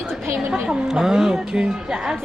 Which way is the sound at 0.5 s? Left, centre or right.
Centre.